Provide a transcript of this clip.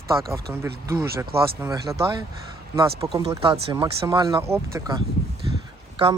Так, автомобіль дуже класно виглядає. У нас по комплектації максимальна оптика.